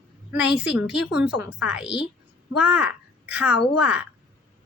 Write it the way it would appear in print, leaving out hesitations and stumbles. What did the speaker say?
ในสิ่งที่คุณสงสัยว่าเขาอะ